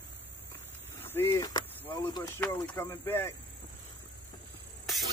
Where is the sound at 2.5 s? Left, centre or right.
Centre.